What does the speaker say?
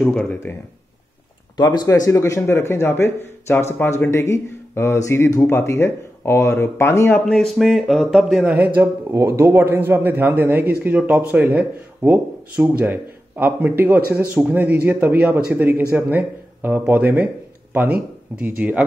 शुरू कर देते हैं। तो आप इसको ऐसी लोकेशन पे रखें जहाँ पे 4 से 5 घंटे की सीधी धूप आती है। और पानी आपने इसमें तब देना है जब दो वाटरिंग्स में आपने ध्यान देना है कि इसकी जो टॉप सॉइल है वो सूख जाए। आप मिट्टी को अच्छे से सूखने दीजिए, तभी आप अच्छे तरीके से अपने पौधे में पानी दीजिए।